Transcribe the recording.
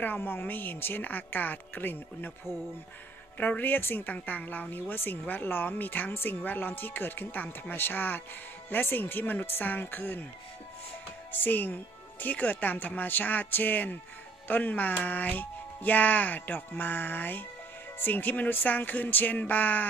เรามองไม่เห็นเช่นอากาศกลิ่นอุณหภูมิ เราเรียกสิ่งต่างๆ เหล่านี้ว่าสิ่งแวดล้อมมีทั้งสิ่งแวดล้อมที่เกิดขึ้นตามธรรมชาติ และสิ่งที่มนุษย์สร้างขึ้น สิ่งที่เกิดตามธรรมชาติ เช่น ต้นไม้ หญ้า ดอกไม้ สิ่งที่มนุษย์สร้างขึ้น เช่นบ้า